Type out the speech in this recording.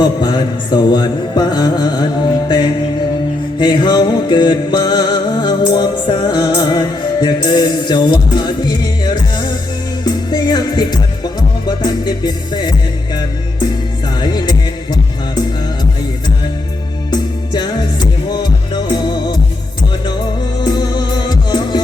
ปานสวรรค์ปานแต่ง ให้เฮาเกิดมาห่วมสารอยากเอิ้นเจ้าว่าที่รัก แต่ยังติดขัดบ่เฮาบ่ทันได้เป็นแฟนกัน สายแนนความหักอายนั้น จากสิฮอดน้องบ่น้อ